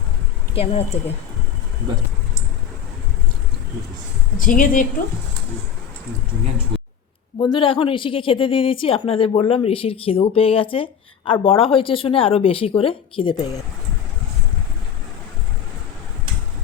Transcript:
ক্যামেরার থেকে। ঝিঙে দিয়ে একটু। বন্ধুরা, এখন ঋষিকে খেতে দিয়ে দিচ্ছি। আপনাদের বললাম ঋষির খিদেও পেয়ে গেছে, আর বড়া হয়েছে শুনে আরও বেশি করে খিদে পেয়ে গেছে।